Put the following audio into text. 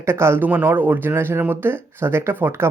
একটা কালদুমা নর ওর জেনারেশনের মধ্যে, সাথে একটা ফটকা।